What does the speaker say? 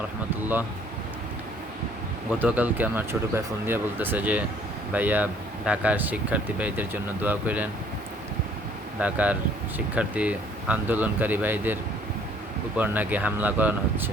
রহমতুল্লাহ। গতকালকে আমার ছোটো ভাই ফোন দিয়ে বলতেছে যে, ভাইয়া, ঢাকার শিক্ষার্থী ভাইদের জন্য দোয়া করেন, ঢাকার শিক্ষার্থী আন্দোলনকারী ভাইদের উপর নাকি হামলা করানো হচ্ছে।